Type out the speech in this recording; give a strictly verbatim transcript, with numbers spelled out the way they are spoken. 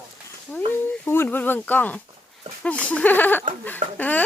อุ้ยพูดเบิ่งกล้อง